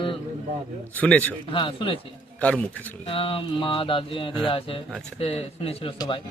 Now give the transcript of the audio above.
শুনেছো? হ্যাঁ, শুনেছি। কার মুখে শুনলে? মা, দাদি, দিদা আছে। আচ্ছা। সে শুনেছিল সবাই।